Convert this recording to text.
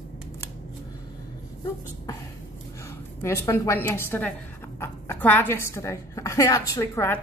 Oops. My husband went yesterday. I cried yesterday. I actually cried.